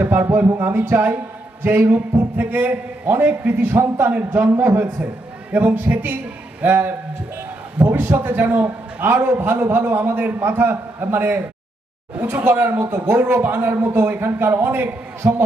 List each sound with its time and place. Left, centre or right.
0.0 s a man's voice: right
0.3 s a man's voice: right
10.2 s a man's voice: right